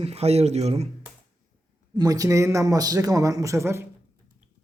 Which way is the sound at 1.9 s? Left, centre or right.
Right.